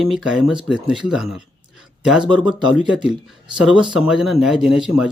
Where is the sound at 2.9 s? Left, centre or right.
Centre.